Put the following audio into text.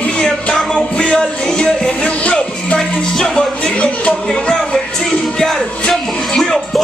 Me and Bama, we'll leave you in the river. Stinking shiver, nigga fucking round with T, he got a temper. We'll